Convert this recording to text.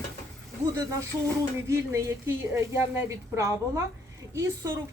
Буде на шоурумі вільний, який я не відправила. І 40.